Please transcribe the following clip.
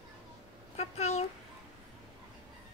파파요.